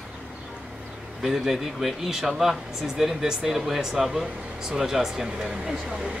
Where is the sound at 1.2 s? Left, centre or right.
Centre.